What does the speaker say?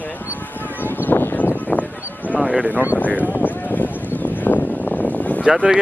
ಹಾಂ, ಹೇಳಿ, ನೋಡ್ಕೊಂಡು ಹೇಳಿ. ಜಾತ್ರೆಗೆ.